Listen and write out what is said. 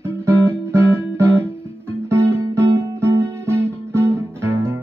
(no speech)